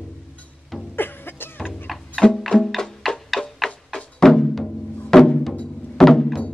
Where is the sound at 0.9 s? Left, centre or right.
Left.